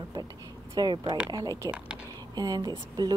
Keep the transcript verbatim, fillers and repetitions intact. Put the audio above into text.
But it's very bright. I like it. And then this blue.